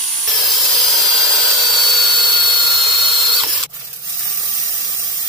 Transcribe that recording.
(no speech)